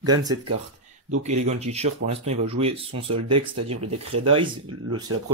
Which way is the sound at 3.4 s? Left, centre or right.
Right.